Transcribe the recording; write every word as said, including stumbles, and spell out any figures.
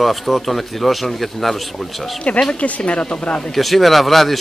Αυτό των εκδηλώσεων για την άλωση της Πολιτσάς. Και βέβαια και σήμερα το βράδυ. Και σήμερα βράδυ.